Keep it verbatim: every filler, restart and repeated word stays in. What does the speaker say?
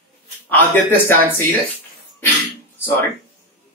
ആദ്യത്തെ സ്റ്റാൻസയില് സോറി.